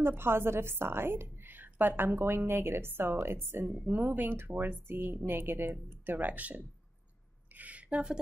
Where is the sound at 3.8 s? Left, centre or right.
Right.